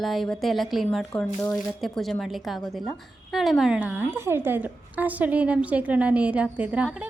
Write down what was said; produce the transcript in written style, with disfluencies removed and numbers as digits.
ಇವತ್ತೇ ಎಲ್ಲ ಕ್ಲೀನ್ ಮಾಡಿಕೊಂಡು ಇವತ್ತೇ ಪೂಜೆ ಮಾಡಲಿಕ್ಕೆ ಆಗೋದಿಲ್ಲ, ನಾಳೆ ಮಾಡೋಣ ಅಂತ ಹೇಳ್ತಾಯಿದ್ರು. ಅಷ್ಟರಲ್ಲಿ ನಮ್ಮ ಶೇಖರಣ್ಣ ನೀರು ಹಾಕ್ತಿದ್ರ.